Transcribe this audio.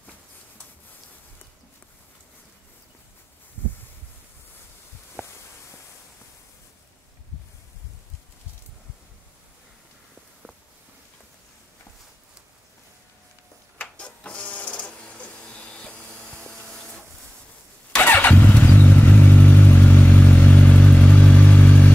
(no speech)